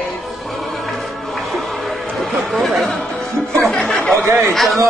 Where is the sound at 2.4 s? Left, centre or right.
Centre.